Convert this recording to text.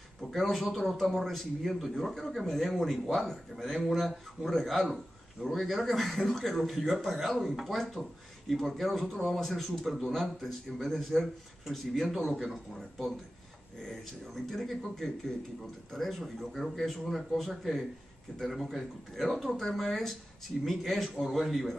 ¿Por qué nosotros no estamos recibiendo? Yo no quiero que me den una iguala, que me den un regalo. Yo lo que quiero es que me den lo que yo he pagado en impuestos. ¿Y por qué nosotros vamos a ser superdonantes en vez de ser recibiendo lo que nos corresponde? El señor Meek tiene que contestar eso, y yo creo que eso es una cosa que tenemos que discutir. El otro tema es si Meek es o no es liberal.